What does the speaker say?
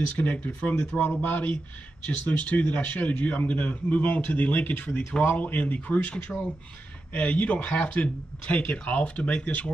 Disconnected from the throttle body, just those two that I showed you. I'm going to move on to the linkage for the throttle and the cruise control. You don't have to take it off to make this work.